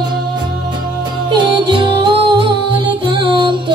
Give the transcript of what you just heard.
Que yo le canto.